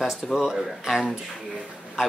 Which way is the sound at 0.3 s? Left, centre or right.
Centre.